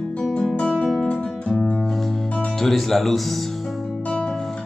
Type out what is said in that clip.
Tú eres la luz.